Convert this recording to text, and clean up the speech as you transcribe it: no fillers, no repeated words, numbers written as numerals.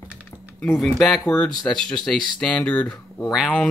Moving backwards, that's just a standard round.